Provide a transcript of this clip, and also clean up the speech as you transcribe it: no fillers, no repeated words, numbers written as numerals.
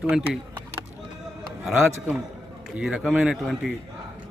అటువంటి అరాచకం, ఈ రకమైనటువంటి.